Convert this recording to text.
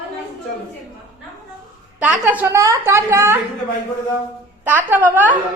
Tata সোনা, tata. By করে দাও। টাটা বাবা।